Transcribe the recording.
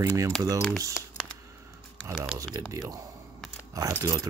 Premium for those. I thought it was a good deal. I'll have to go through.